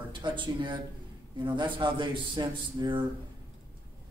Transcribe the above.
Touching it. You know, that's how they sense their